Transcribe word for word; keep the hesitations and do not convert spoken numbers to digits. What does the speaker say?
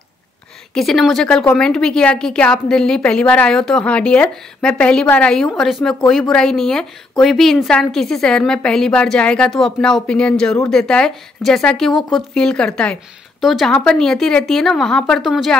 किसी ने मुझे कल कमेंट भी किया कि क्या आप दिल्ली पहली बार आए हो, तो हाँ डियर, मैं पहली बार आई हूँ और इसमें कोई बुराई नहीं है। कोई भी इंसान किसी शहर में पहली बार जाएगा तो वो अपना ओपिनियन ज़रूर देता है, जैसा कि वो खुद फील करता है। तो जहाँ पर नियति रहती है ना, वहाँ पर तो मुझे।